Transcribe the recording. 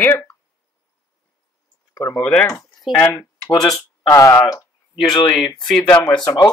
Here. Put them over there. And we'll just usually feed them with some oats.